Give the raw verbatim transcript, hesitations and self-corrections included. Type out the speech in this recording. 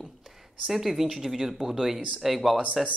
cento e vinte dividido por dois é igual a sessenta.